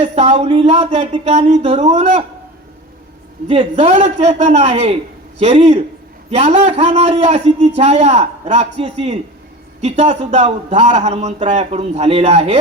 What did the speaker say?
सावलीला त्या ठिकाणी धरून जे जड चेतन आहे शरीर, त्याला खाणारी अशी ती छाया राक्षसीन, तिचा सुद्धा उद्धार हनुमंतरायाकडून झालेला आहे.